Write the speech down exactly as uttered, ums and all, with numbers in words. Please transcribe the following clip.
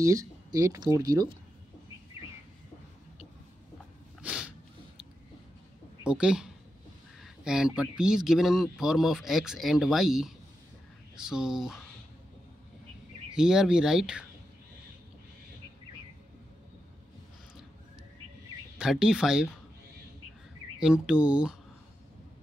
Is eight four zero. Okay, and but P is given in form of X and Y. So here we write thirty-five into